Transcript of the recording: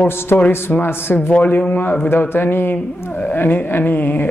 Stories, massive volume, without any